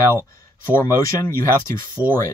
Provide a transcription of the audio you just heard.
Out 4Motion, you have to floor it.